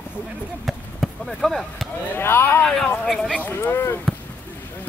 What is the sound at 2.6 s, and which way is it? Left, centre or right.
Speech, centre.